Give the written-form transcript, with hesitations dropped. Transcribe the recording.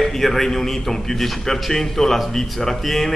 Il Regno Unito un più 10%, la Svizzera tiene.